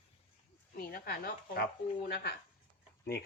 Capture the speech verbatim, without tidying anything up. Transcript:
นี่นะคะเนาะของ ครับ ปูนะคะ นี่